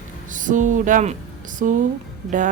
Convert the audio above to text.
சூடம். சூ ட.